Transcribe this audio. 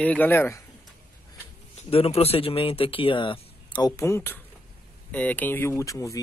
E aí, galera, dando um procedimento aqui ao Punto. Quem viu o último vídeo.